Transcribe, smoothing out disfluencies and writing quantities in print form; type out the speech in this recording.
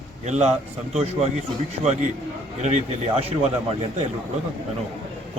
ಎಲ್ಲ ಸಂತೋಷವಾಗಿ, ಸುಭಿಕ್ಷವಾಗಿ ಇರೋ ರೀತಿಯಲ್ಲಿ ಆಶೀರ್ವಾದ ಮಾಡಲಿ ಅಂತ ಎಲ್ಲರೂ ಕೂಡ ನಾನು.